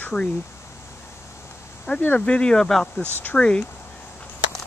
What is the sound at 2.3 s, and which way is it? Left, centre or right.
Speech, centre.